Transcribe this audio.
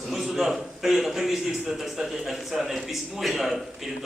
Мы сюда привезли, кстати, официальное письмо, я передал.